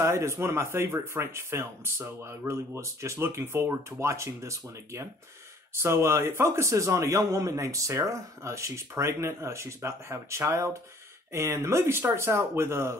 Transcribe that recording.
Is one of my favorite French films, so I really was just looking forward to watching this one again. So it focuses on a young woman named Sarah. She's pregnant. She's about to have a child. And the movie starts out with a